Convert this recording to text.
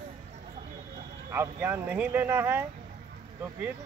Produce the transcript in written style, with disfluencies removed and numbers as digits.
और ज्ञान नहीं लेना है तो फिर।